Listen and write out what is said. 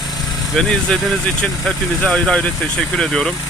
Beni izlediğiniz için hepinize ayrı ayrı teşekkür ediyorum.